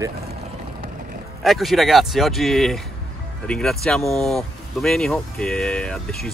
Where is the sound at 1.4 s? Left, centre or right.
Centre.